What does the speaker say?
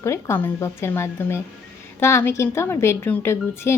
করে কমেন্ট বক্সের মাধ্যমে। তো আমি কিন্তু আমার বেডরুমটা গুছিয়ে